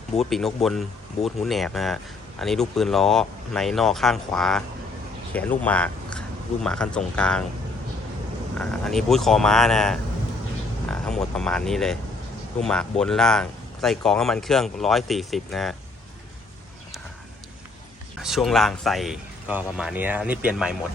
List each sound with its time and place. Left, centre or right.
0.2 s speech: centre
8.5 s speech: centre
11.0 s speech: centre
18.2 s speech: centre